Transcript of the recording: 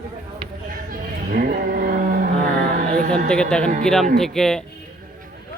এখান থেকে দেখেন গ্রাম থেকে।